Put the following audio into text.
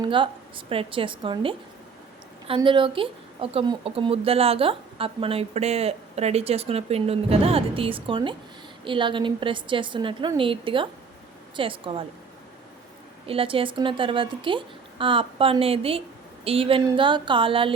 Spread చేసుకోండి. అందులోకి ఒక ముద్దలాగా మనం ఇప్పుడే రెడీ చేసుకున్న పిండి ఉంది కదా, అది తీసుకొని ఇలాగ నేను ప్రెస్ చేస్తున్నట్లు నీట్గా చేసుకోవాలి. ఇలా చేసుకున్న తర్వాతకి ఆ అప్ప అనేది ఈవెన్గా కాలాలి.